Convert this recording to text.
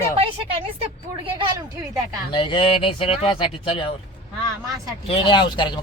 पैसे काय नुसते पुडगे घालून ठेवी त्या का? नाही गे नाही, सगळं तुझ्यासाठी चालू आहे. हा, माझ्यासाठी. तुझे नाही हाऊस करायचं.